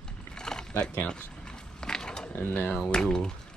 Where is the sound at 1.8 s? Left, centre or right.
Centre.